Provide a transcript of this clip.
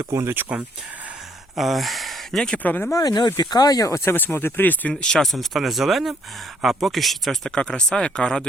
Секундочку. Ніяких проблем немає, не опікає. Оце весь молодий приріст, він з часом стане зеленим, а поки що це ось така краса, яка радує.